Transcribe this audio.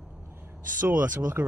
So let's have a look.